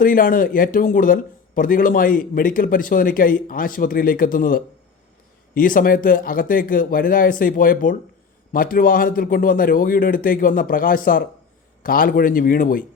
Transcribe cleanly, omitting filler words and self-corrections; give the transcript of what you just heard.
രാത്രിയിലാണ് ഏറ്റവും കൂടുതൽ പ്രതികളുമായി മെഡിക്കൽ പരിശോധനയ്ക്കായി ആശുപത്രിയിലേക്ക് എത്തുന്നത്. ഈ സമയത്ത് അകത്തേക്ക് വനിതാ SI പോയപ്പോൾ മറ്റൊരു വാഹനത്തിൽ കൊണ്ടുവന്ന രോഗിയുടെ അടുത്തേക്ക് വന്ന പ്രകാശ് സാർ കാൽ കുഴഞ്ഞ് വീണുപോയി.